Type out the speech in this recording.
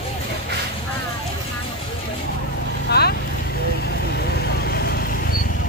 Ha?